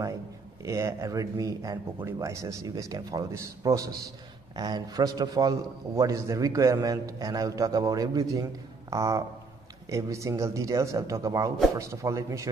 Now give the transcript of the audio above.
My Redmi and Poco devices. You guys can follow this process. And first of all, what is the requirement, and I will talk about everything, every single details I'll talk about. First of all, let me show